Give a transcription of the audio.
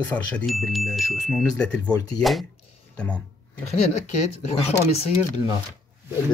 قصر شديد شو اسمه، ونزلت الفولتيه. تمام. خلينا نأكد نحن شو عم يصير بالماء.